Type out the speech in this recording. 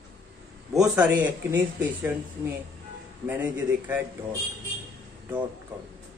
बहुत सारे acne patients में मैंने ये देखा है डॉट डॉट का।